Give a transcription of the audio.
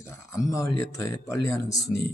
앞마을 예터에 빨래하는 순이.